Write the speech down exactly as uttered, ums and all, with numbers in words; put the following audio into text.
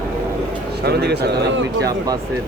সামনের দিকে জননেতা জনাব মির্জা আব্বাসের।